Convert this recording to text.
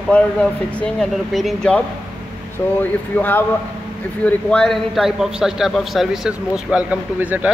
Fixing and repairing job. So if you require any type of such type of services, most welcome to visit us.